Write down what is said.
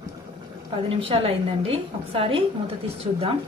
10 నిమిషాలు అయిందండి. ఒకసారి మూత తీసి చూద్దాం.